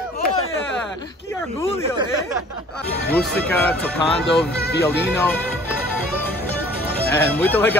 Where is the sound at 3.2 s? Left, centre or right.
Centre.